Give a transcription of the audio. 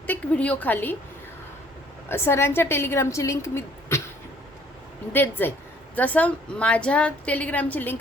प्रत्येक व्हिडिओखाली सरांच्या टेलिग्रामची लिंक मी देत जाईल. जसं माझ्या टेलिग्रामची लिंक.